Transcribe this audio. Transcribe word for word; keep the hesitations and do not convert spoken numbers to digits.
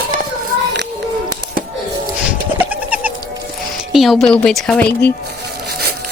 અહીંયા ઉભે ઉભે જ ખવાઈ ગઈ.